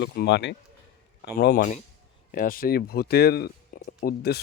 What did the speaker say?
লোক মানে, আমরাও মানি। আর সেই ভূতের উদ্দেশ্য।